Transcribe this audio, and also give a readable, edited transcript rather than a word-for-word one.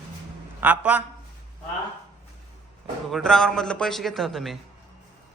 आपा, ड्रावर मधलं पैसे घेता तुम्ही?